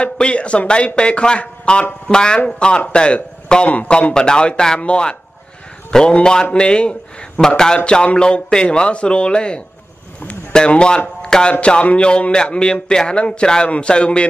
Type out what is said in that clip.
ពាក្យសម្ដីពេលខ្លះអត់បានអត់ទៅ កុំបដោយតាមមាត់ ព្រោះមាត់នេះបើកើតចំលោកទេមកស្រួលទេ តែមាត់កើតចំញោមអ្នកមានផ្ទះហ្នឹងច្រើនមិនសូវមាន។